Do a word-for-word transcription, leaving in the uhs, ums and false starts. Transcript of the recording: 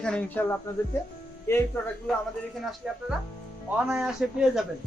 এখানে ইনশাআল্লাহ আপনাদেরকে এই প্রোডাক্টগুলো আমাদের এখানে আসলে আপনারা অনায়াসে পেয়ে যাবেন।